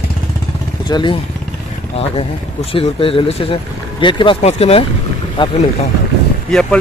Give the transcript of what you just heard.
तो चलिए आ गए हैं कुछ ही दूर पे railway station gate के पास पहुंच के मैं आपसे मिलता हूँ। ये एप्पल।